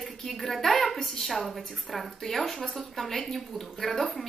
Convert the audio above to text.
Какие города я посещала в этих странах, то я уж вас тут утомлять не буду. Городов у